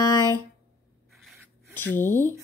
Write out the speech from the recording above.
I, G.